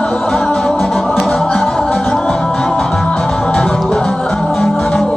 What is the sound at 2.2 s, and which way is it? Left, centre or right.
Music, centre.